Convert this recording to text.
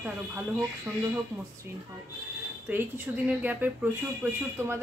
আরও ভালো হোক, সুন্দর হোক, মসৃণ হোক। তো এই কিছুদিনের গ্যাপে প্রচুর প্রচুর তোমাদের।